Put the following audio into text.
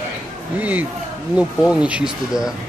И, ну, пол нечистый, да.